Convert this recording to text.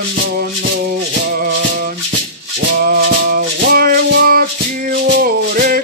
No wa wai wa ki.